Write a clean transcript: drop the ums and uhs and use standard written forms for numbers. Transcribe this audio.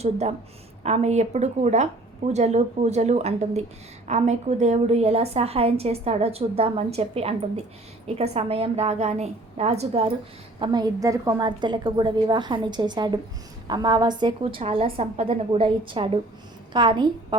చూద్దాం. ఆమె ఎప్పుడు కూడా పూజలు పూజలు అంటుంది. ఆమెకు దేవుడు ఎలా సహాయం చేస్తాడో చూద్దామని చెప్పి అంటుంది. ఇక సమయం రాగానే రాజుగారు తమ ఇద్దరు కుమార్తెలకు కూడా వివాహాన్ని చేశాడు. అమావాస్యకు చాలా సంపదను కూడా ఇచ్చాడు. కానీ.